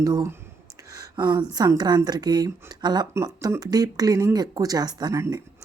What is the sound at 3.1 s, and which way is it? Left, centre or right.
A woman's voice, right.